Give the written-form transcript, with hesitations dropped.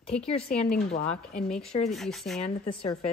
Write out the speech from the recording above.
Take your sanding block and make sure that you sand the surface.